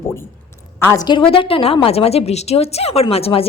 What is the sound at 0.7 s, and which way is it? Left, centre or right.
A woman's voice, centre.